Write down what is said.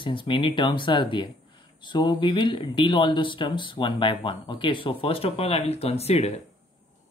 Since many terms are there, so we will deal all those terms one by one. Okay, so first of all I will consider.